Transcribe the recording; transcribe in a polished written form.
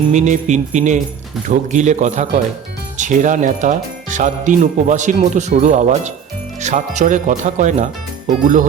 মিনমিনে পিনপিনে ঢোক গিলে কথা কয়, ছেঁড়া নেতা, 7 দিন উপবাসীর মতো সরু আওয়াজ, সাতচরে কথা কয় না, ওগুলো।